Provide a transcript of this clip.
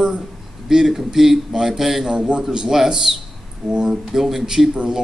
Be to compete by paying our workers less or building cheaper, low.